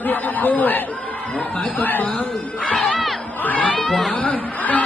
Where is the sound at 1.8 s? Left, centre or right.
Left.